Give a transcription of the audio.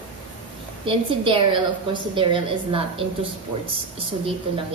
Then si Daryl, of course, si Daryl is not into sports. So, dito lang.